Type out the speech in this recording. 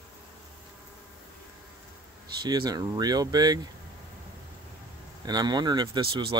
She isn't real big, and I'm wondering if this was